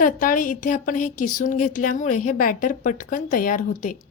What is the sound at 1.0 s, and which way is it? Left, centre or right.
Speech, left.